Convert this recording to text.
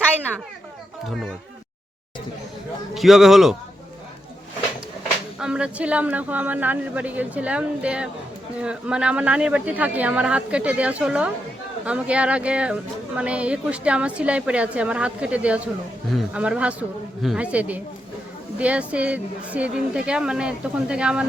চাই না। ধন্যবাদ। কিভাবে হলো? আমরা ছিলাম না, আমার নানির বাড়ি গেছিলাম। দিয়ে মানে আমার নানির বাড়িতে থাকি, আমার হাত কেটে দেওয়া ছিল আমাকে। এর আগে মানে 21টা আমার সেলাই পড়ে আছে, আমার হাত কেটে দেওয়া ছিল আমার ভাসুর হাসে দিয়ে দিয়ে সেদিন থেকে মানে তখন থেকে আমার।